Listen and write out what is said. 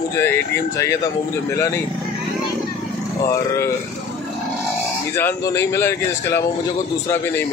मुझे ATM चाहिए था, वो मुझे मिला नहीं, और मीज़ान तो नहीं मिला, लेकिन इसके अलावा मुझे कोई दूसरा भी नहीं मिला।